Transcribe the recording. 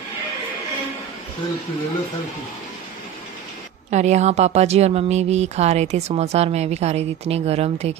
Selfie ले लो, selfie. और यहाँ पापा जी और मम्मी भी खा रहे थे समोसा और मैं भी खा रही थी, इतने गर्म थे।